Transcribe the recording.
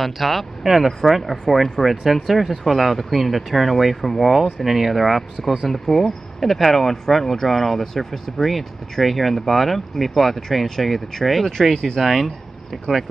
on top, and on the front are four infrared sensors. This will allow the cleaner to turn away from walls and any other obstacles in the pool. And the paddle on front will draw on all the surface debris into the tray here on the bottom. Let me pull out the tray and show you the tray. So the tray is designed to collect